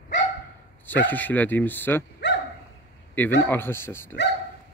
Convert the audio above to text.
Çəkiş elədiyimiz isə evin arxa hissəsidir.